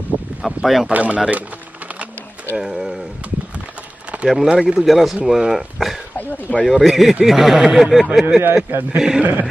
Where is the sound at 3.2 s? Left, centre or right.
Right.